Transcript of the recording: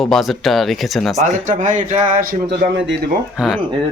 বাজেটটা রেখেছেন আজকে? বাজেটটা ভাই এটা সীমিত দামে দিয়ে দিব। হ্যাঁ।